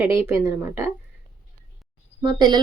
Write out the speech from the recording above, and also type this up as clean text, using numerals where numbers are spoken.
Ready అయిపోయింది అనమాట. మా పిల్లలు.